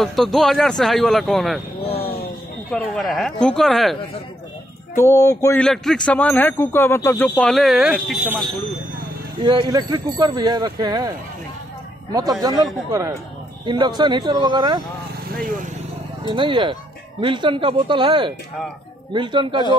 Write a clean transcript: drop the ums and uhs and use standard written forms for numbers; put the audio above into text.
तो 2000 से हाई वाला कौन है? कुकर वगैरह है। कुकर है। तो कोई इलेक्ट्रिक सामान है कुकर, मतलब जो पहले इलेक्ट्रिक सामान थोड़ी है। ये इलेक्ट्रिक कुकर भी है रखे हैं, मतलब जनरल कुकर है। इंडक्शन हीटर वगैरह नहीं, वो नहीं, ये नहीं है। मिल्टन का बोतल है? हाँ। मिल्टन का जो।